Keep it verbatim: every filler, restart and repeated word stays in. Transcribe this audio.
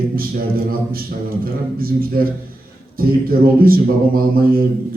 yetmişlerden altmışlardan falan bizimkiler teyipler olduğu için babam Almanya'ya.